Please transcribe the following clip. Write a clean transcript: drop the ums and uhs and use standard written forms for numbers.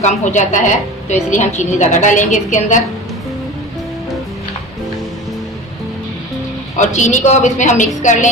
कम हो जाता है, तो इसलिए हम चीनी ज़्यादा डालेंगे इसके अंदर। और चीनी को अब इसमें हम मिक्स कर लेंगे।